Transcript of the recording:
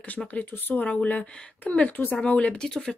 كاش ما قريتو السورة ولا كملتو زعما ولا بديتو في.